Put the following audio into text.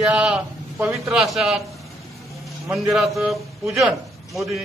या पवित्र अशा मंदिराचं पूजन मोदी.